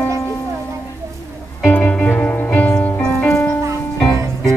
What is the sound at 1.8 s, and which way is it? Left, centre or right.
Music, centre.